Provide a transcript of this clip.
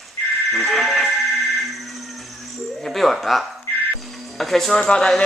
He'll be right back. Okay, sorry about that.